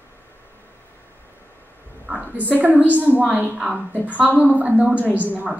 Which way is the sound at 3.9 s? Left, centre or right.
Right.